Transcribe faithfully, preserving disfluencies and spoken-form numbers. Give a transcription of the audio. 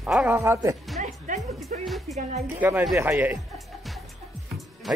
あかあかって。何もそういうの聞かないで。聞かないで、はいはい。はい。